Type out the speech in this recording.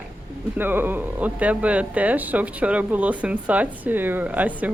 Ну, у тебе те, що вчора було сенсацією, а сьогодні.